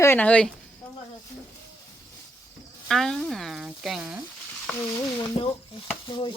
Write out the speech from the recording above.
เฮ้ยนะเฮ้ย 250 อ้าวแก่ง โอ้ยหัวโนะโอ้ย